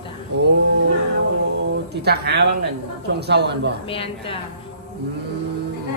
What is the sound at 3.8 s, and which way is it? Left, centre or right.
Speech, centre.